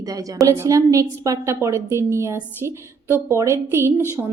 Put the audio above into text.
বলেছিলাম নেক্সট পার্টটা পরের দিন নিয়ে আসছি। তো পরের দিন।